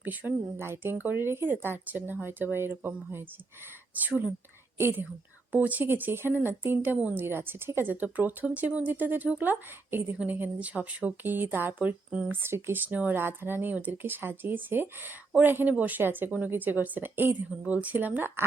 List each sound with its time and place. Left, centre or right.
0.0 s speech: right
12.3 s speech: right